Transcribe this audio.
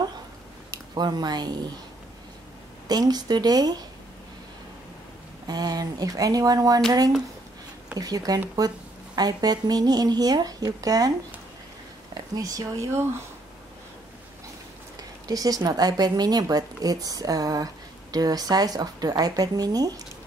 For my things today. And if anyone wondering if you can put iPad mini in here, you can. Let me show you. This is not iPad mini, but it's the size of the iPad mini.